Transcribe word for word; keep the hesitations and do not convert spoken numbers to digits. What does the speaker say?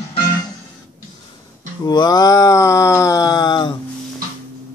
Wow.